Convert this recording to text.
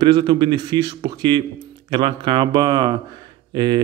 Empresa tem um benefício porque ela acaba